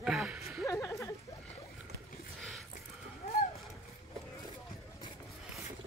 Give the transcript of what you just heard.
Yeah.